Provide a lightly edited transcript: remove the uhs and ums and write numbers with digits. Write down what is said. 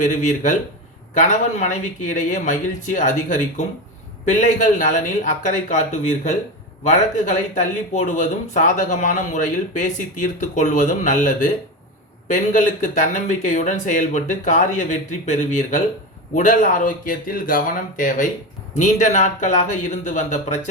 பெறுவீர்கள். கணவன் மனைவிக்கு இடையே மகிழ்ச்சி அதிகரிக்கும். பிள்ளைகள் நலனில் அக்கறை காட்டுவீர்கள். வழக்குகளை தள்ளி போடுவதும் சாதகமான முறையில் பேசி தீர்த்து கொள்வதும் நல்லது. பெண்களுக்கு தன்னம்பிக்கையுடன் செயல்பட்டு காரிய வெற்றி பெறுவீர்கள். உடல் ஆரோக்கியத்தில் கவனம் தேவை. நீண்ட நாட்களாக இருந்து வந்த பிரச்சனை.